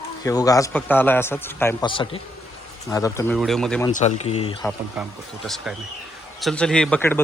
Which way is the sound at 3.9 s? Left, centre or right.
Centre.